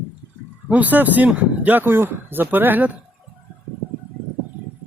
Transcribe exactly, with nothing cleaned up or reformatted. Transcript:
Ну все, всім дякую за перегляд.